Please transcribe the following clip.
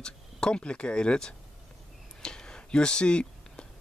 Complicated. You see,